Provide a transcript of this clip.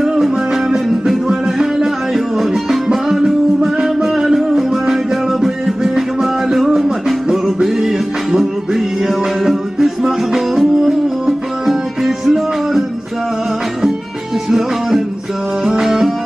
من فدوى لها عيوني، معلومة معلومة قلبي فيك معلومة، مربية مربية ولو تسمح ظروفك، شلون انساك شلون انساك.